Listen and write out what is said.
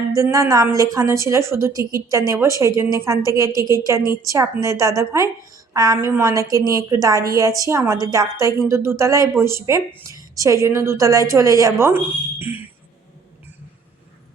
না নাম লেখানো ছিল, শুধু টিকিটটা নেব, সেই জন্য এখান থেকে টিকিটটা নিচ্ছে আপনাদের দাদাভাই। আর আমি মনাকে নিয়ে একটু দাঁড়িয়ে আছি। আমাদের ডাক্তার কিন্তু দোতলায় বসবে, সেই জন্য দোতলায় চলে যাব।